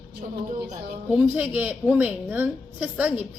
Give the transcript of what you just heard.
초록에서 봄에 있는 새싹잎이.